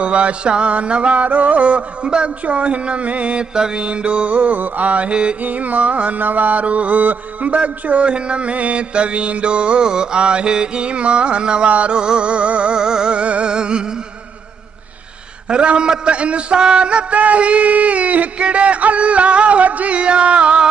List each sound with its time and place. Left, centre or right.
0.0 s mantra: right
5.4 s mantra: right
15.4 s mantra: right